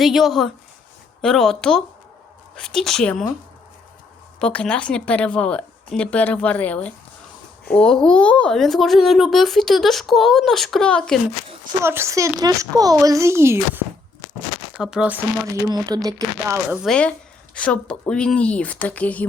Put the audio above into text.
Його роту втічемо, поки нас не переварили. Ого, він, схоже, не любив іти до школи, наш кракен, що аж все для школи з'їв. Та просто, може, йому туди кидали ви, щоб він їв таких.